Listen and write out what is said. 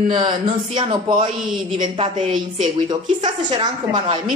non siano poi diventate in seguito. Chissà se c'era anche un manuale. Mi